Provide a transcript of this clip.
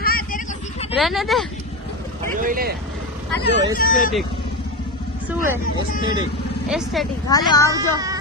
રહેને દે. જોઈ લે, જો એસ્થેટિક. શું હે? એસ્થેટિક. એસ્થેટિક. હાલો, આવજો.